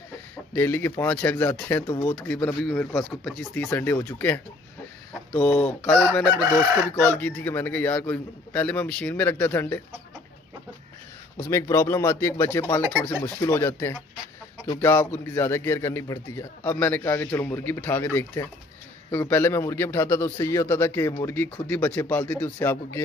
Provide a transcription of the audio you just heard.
Daily के 5 eggs आते हैं, तो वो तकरीबन अभी भी मेरे पास कोई 25-30 अंडे हो चुके हैं। तो कल मैंने अपने दोस्त को भी कॉल की थी कि मैंने कहा यार कोई, पहले मैं मशीन में रखता था अंडे, उसमें एक प्रॉब्लम आती है कि बच्चे पालने थोड़े से मुश्किल हो जाते हैं क्योंकि आपको उनकी ज़्यादा केयर करनी पड़ती है। अब मैंने कहा कि चलो मुर्गी बिठा के देखते हैं, क्योंकि पहले मैं मुर्गियाँ बिठाता था उससे ये होता था कि मुर्गी खुद ही बच्चे पालती थी, उससे आपको केयर।